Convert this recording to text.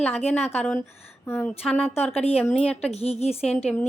লাগে না, কারণ ছানার তরকারি এমনি একটা ঘি ঘি সেন্ট এমনি।